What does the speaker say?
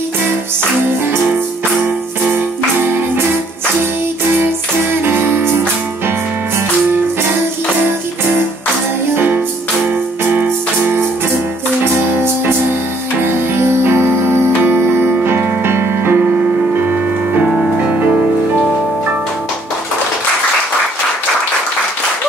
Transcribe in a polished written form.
갑시다. 나랑 같이 갈 사람 여기 여기 붙어요. 부끄러워 말아요.